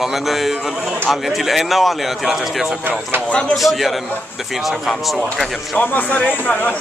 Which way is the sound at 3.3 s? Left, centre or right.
Centre.